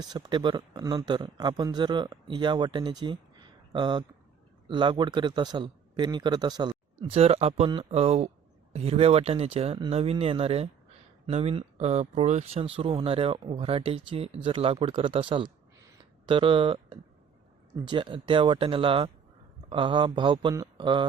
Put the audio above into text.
September नंतर आपण जर या वाटाण्याची लागवड करत असाल, पेरणी करत असाल, जर आपण हिरव्या वाटाण्याच्या नवीन येणाऱ्या नवीन प्रोडक्शन सुरू होणाऱ्या व्हरायटीची जर लागवड करत असाल तर त्या वाटाण्याला हा भाव पण.